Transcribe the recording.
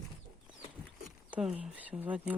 Тоже все, задні.